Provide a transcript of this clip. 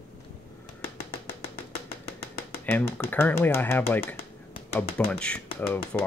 And currently I have like a bunch of